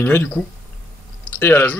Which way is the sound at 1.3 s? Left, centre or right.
Left.